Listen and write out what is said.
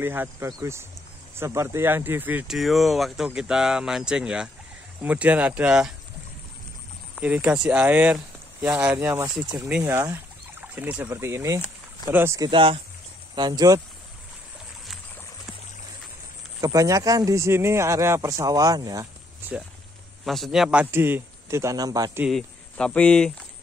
Lihat bagus seperti yang di video waktu kita mancing ya. Kemudian ada irigasi air yang airnya masih jernih ya. Sini seperti ini. Terus kita lanjut. Kebanyakan di sini area persawahan ya. Maksudnya padi, ditanam padi. Tapi